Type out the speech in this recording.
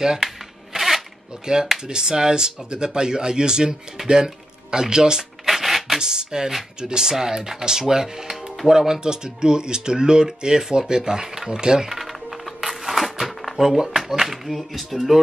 Okay, to the size of the paper you are using. Then adjust this end to the side as well. What I want us to do is to load A4 paper. Okay, what I want to do is to load.